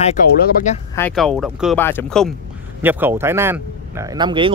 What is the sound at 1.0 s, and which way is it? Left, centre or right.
A man's voice, centre.